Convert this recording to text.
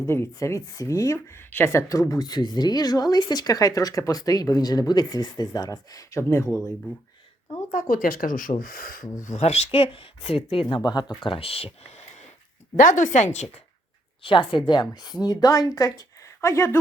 Дивіться, відцвів. Зараз я трубу цю зріжу, а листячка хай трошки постоїть, бо він же не буде цвісти зараз, щоб не голий був. А отак от я ж кажу, що в горшки цвіти набагато краще. Да, Дусянчик? Зараз ідемо сніданькать. А я думаю,